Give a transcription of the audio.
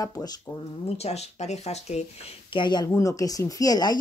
pues con muchas parejas que hay alguno que es infiel. Hay